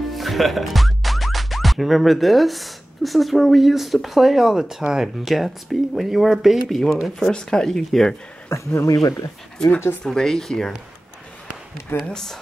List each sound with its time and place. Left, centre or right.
0.1 s speech: centre
5.2 s speech: centre
7.2 s speech: centre
8.5 s speech: left
10.0 s speech: centre
12.0 s speech: centre